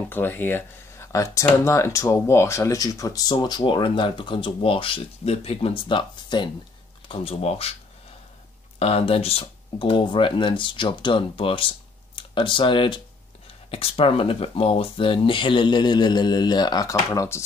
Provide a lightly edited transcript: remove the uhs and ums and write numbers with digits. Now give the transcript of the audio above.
Colour here. I turn that into a wash. I literally put so much water in that it becomes a wash. The pigment's that thin, it becomes a wash. And then just go over it and then it's job done. But I decided experiment a bit more with the Nihil, I can't pronounce it.